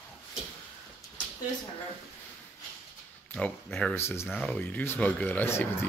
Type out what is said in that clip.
There's Haru. Oh, Haru says, no, you do smell good. I see what